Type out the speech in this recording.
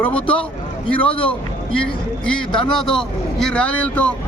ప్రభుత్వం ఈరోజు ఈ ధర్నాతో, ఈ ర్యాలీలతో.